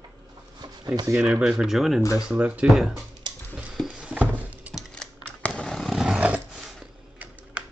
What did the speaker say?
Thanks again, everybody, for joining. Best of luck to you.